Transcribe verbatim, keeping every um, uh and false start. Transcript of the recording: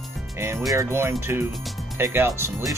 And we are going to take out some leaf